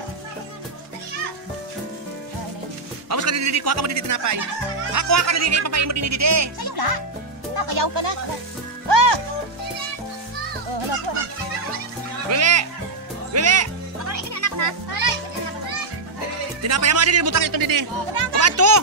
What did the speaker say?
Vamos ka didi, kuha kamo didi tinapay. Ha, kuha ka na didi, papaimo didi, didi. Sayo la. Nakayaw ka na. Ah! Oh, hala ko. Wiwi! Wiwi! Tinapay mo didi, butang ito didi. Kumadto!